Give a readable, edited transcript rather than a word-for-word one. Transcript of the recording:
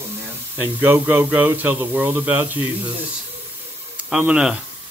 And go, go, go, tell the world about Jesus. I'm going to